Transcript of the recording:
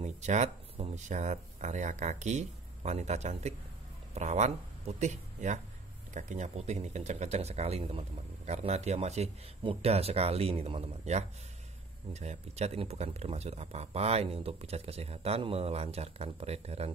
Memijat area kaki wanita cantik perawan putih ya. Kakinya putih nih, kenceng-kenceng sekali nih teman-teman, karena dia masih muda sekali nih teman-teman ya. Ini saya pijat, ini bukan bermaksud apa-apa, ini untuk pijat kesehatan, melancarkan peredaran.